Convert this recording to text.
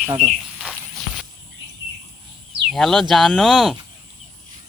কাটো। হ্যালো জানো।